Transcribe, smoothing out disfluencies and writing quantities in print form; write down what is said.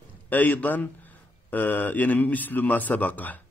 Eydan yani mislu ma sebaka.